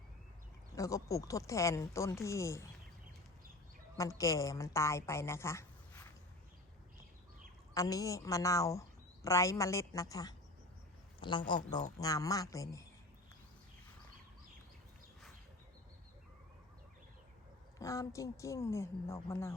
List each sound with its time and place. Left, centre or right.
0.8 s a woman's voice: centre
3.9 s a woman's voice: centre
7.7 s a woman's voice: centre
17.7 s a woman's voice: centre